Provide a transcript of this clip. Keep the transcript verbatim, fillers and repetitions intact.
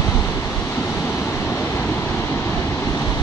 (no speech)